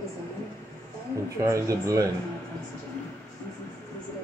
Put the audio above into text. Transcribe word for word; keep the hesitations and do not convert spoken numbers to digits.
I'm trying to blend.